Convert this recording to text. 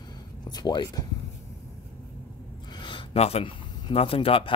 Let's wipe. Nothing. Nothing got past.